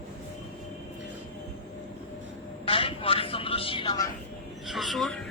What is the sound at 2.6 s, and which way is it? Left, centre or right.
Vehicle, left.